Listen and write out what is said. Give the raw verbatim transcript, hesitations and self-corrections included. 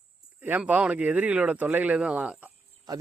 ஏன்பா உனக்கு எதிரிகளோட தொல்லைகள் எதுவும்?